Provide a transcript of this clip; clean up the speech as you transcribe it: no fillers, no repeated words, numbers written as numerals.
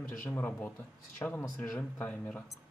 Режим работы. Сейчас у нас режим таймера.